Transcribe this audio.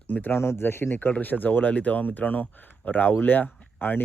मित्रांनो, जशी निकाल रेषा जवळ आली तेव्हा मित्रांनो रावल्या आणि.